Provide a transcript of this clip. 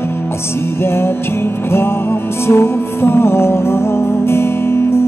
I see that you've come so far.